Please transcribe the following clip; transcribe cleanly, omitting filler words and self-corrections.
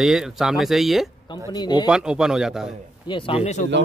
ये सामने से ये कंपनी ओपन हो जाता है, ये सामने से।